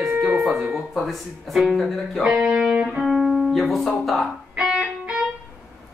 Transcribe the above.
O que eu vou fazer? Eu vou fazer essa brincadeira aqui, ó. E eu vou saltar.